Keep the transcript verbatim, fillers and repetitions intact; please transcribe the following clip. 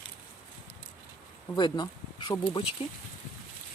Видно, що бубочки.